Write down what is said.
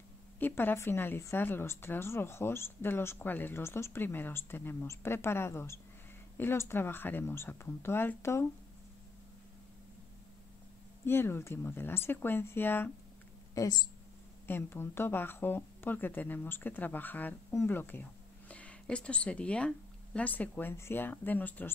Y para finalizar los tres rojos, de los cuales los dos primeros tenemos preparados y los trabajaremos a punto alto, y el último de la secuencia es en punto bajo porque tenemos que trabajar un bloqueo. Esto sería la secuencia de nuestros